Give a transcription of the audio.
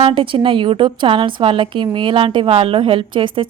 ఇలాంటి చిన్న YouTube channels వాళ్ళకి మీలాంటి వాళ్ళు హెల్ప్ చేస్తే.